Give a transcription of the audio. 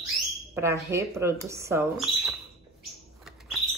Para reprodução.